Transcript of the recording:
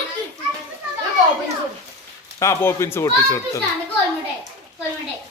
ആ പോപ്പിൻസ് പൊട്ടിച്ചു കൊടുത്തത്. കോഴിമുട്ട.